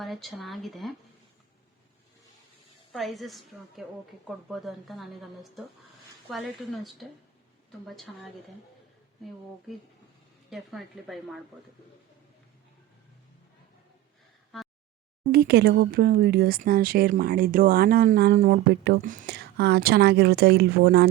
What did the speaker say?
ಚೆನ್ನಾಗಿದೆ. Prices okay okay ಕೊಡ್ಬೋದು ಅಂತ ನನಗೆ ಅನ್ನಿಸ್ತು. ಕ್ವಾಲಿಟಿನೂ ಅಷ್ಟೇ ತುಂಬ ಚೆನ್ನಾಗಿದೆ. ನೀವು ಹೋಗಿ ಡೆಫಿನೆಟ್ಲಿ ಬೈ ಮಾಡ್ಬೋದು. ಹಾಗೆ ಕೆಲವೊಬ್ಬರು ವೀಡಿಯೋಸ್ನ ಶೇರ್ ಮಾಡಿದರು. ನಾನು ನೋಡಿಬಿಟ್ಟು ಚೆನ್ನಾಗಿರುತ್ತೋ ಇಲ್ವೋ ನಾನು.